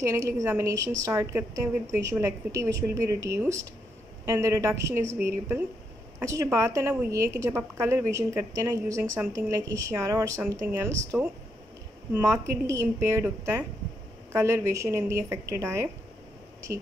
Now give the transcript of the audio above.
Clinical examination start करते हैं with visual acuity which will be reduced and the reduction is variable. अच्छा, जो बात है ना वो ये है कि जब आप कलर विजन करते हैं ना using something like Ishihara और समथिंग एल्स, तो मार्केडली इम्पेयर्ड होता है colour vision in the affected eye, ठीक।